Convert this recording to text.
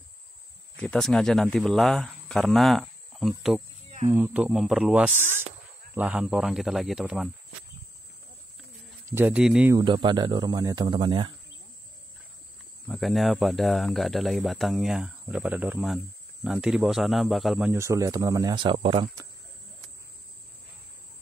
Kita sengaja nanti belah karena untuk memperluas lahan porang kita lagi teman-teman. Jadi ini udah pada dorman ya teman-teman ya. Makanya pada nggak ada lagi batangnya, udah pada dorman. Nanti di bawah sana bakal menyusul ya teman-teman ya saat porang.